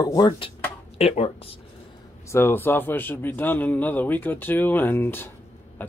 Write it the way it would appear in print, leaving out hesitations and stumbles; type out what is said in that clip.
It worked. It works. So software should be done in another week or two, and